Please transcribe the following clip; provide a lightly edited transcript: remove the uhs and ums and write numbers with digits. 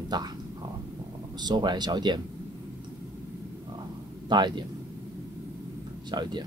大，好，收回来小一点，啊，大一点，小一点。